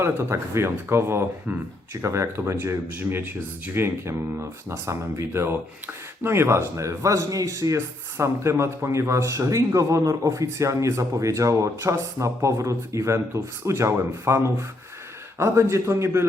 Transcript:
Ale to tak wyjątkowo. Ciekawe, jak to będzie brzmieć z dźwiękiem na samym wideo. No nieważne. Ważniejszy jest sam temat, ponieważ Ring of Honor oficjalnie zapowiedziało czas na powrót eventów z udziałem fanów. A będzie to nie byle